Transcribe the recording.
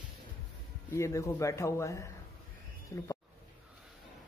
ये देखो बैठा हुआ है। चलो।